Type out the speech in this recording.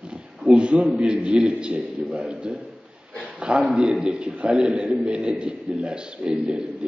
Uzun bir Girit cengi vardı. Kandiye'deki kaleleri Venedikliler ellerinde.